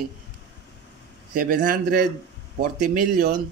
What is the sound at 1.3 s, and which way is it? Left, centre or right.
Speech, right.